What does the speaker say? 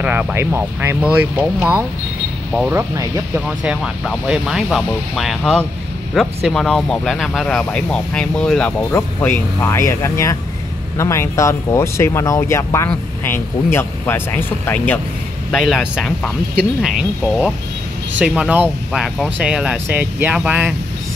R7120 4 món. Bộ rúp này giúp cho con xe hoạt động êm ái và mượt mà hơn. Rúp Shimano 105 R7120 là bộ rúp huyền thoại rồi các anh nha. Nó mang tên của Shimano Japan, hàng của Nhật và sản xuất tại Nhật. Đây là sản phẩm chính hãng của Shimano và con xe là xe Java.